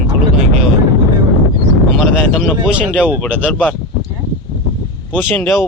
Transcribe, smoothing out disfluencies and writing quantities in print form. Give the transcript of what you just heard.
થોડું કંઈ કહેવાય. અમારે ત્યાં તમને પૂછીને રહેવું પડે દરબાર, પૂછીને રહેવું.